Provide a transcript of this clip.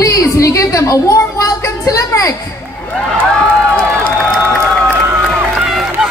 Please, will you give them a warm welcome to Limerick?